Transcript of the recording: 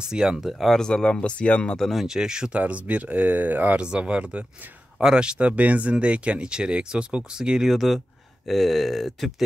Yandı. Arıza lambası yanmadan önce şu tarz bir arıza vardı. Araçta benzindeyken içeri egzoz kokusu geliyordu. Tüpte.